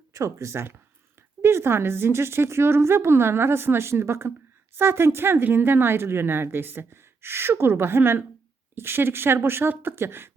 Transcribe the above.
Çok güzel. Bir tane zincir çekiyorum ve bunların arasına şimdi bakın zaten kendiliğinden ayrılıyor neredeyse. Şu gruba hemen ikişer ikişer boşalttık ya.